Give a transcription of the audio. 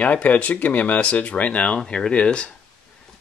The iPad should give me a message right now. Here it is.